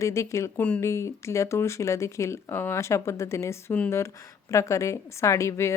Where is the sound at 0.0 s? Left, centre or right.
Left.